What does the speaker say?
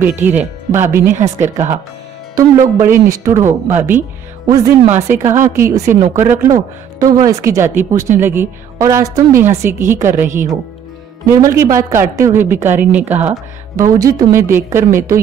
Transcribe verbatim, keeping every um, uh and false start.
बैठी रहे, भाभी ने हंसकर कहा। तुम लोग बड़े निष्ठुर हो भाभी। उस दिन माँ से कहा कि उसे नौकर रख लो तो वह इसकी जाति पूछने लगी और आज तुम भी हंसी ही कर रही हो। निर्मल की बात काटते हुए भिखारी ने कहा, बहू जी तुम्हें देखकर मैं तो।